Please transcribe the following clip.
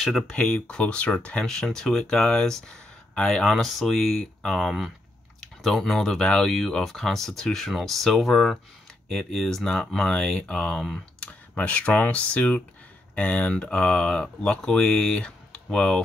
Should have paid closer attention to it, guys. I honestly don't know the value of constitutional silver. It is not my strong suit, and luckily, well,